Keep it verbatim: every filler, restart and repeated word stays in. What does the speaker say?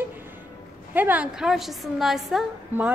Hemen karşısındaysa